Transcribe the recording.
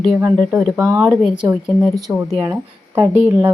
Video കണ്ടിട്ട് ഒരുപാട് പേര് ചോദിക്കുന്ന ഒരു ചോദ്യമാണ്, തടിയുള്ള.